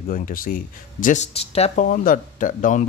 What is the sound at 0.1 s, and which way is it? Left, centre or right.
Speech, left.